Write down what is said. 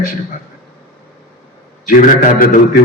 Department. ജീവനക്കാരുടെ ദൗത്യവും.